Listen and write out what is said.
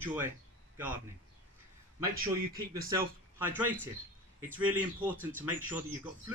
Enjoy gardening. Make sure you keep yourself hydrated. It's really important to make sure that you've got fluid.